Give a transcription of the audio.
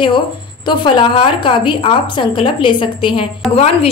हो तो फलाहार का भी आप संकल्प ले सकते हैं। भगवान।